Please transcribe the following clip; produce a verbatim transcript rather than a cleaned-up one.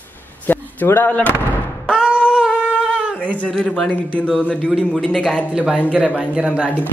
ചൂടാവല്ലോ. ചെറിയൊരു പണി കിട്ടിയെന്ന് തോന്നുന്നു. ഡ്യൂട്ടി മുടിന്റെ കാര്യത്തിൽ ഭയങ്കര ഭയങ്കര എന്താ അടി.